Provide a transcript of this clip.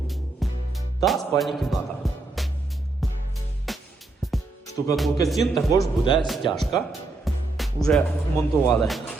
Та спальня кімната. Штукатурка стін також буде стяжка. Вже монтували.